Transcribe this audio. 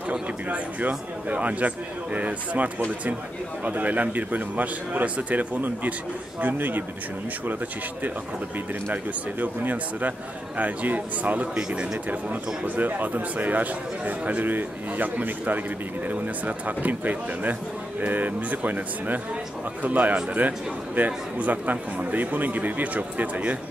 Yok gibi gözüküyor. Ancak Smart Bulletin adı verilen bir bölüm var. Burası telefonun bir günlüğü gibi düşünülmüş. Burada çeşitli akıllı bildirimler gösteriliyor. Bunun yanı sıra LG sağlık bilgilerini, telefonun topladığı adım sayar, kalori yakma miktarı gibi bilgileri, bunun yanı sıra takvim kayıtlarını, müzik oynatısını, akıllı ayarları ve uzaktan kumandayı, bunun gibi birçok detayı.